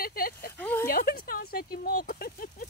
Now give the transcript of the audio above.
เดี๋ยวเอาใส่ขี้มูกก่อน